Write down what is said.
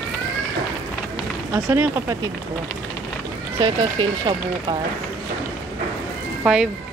Asan na yung kapatid ko? So, ito sale siya bukas. 5.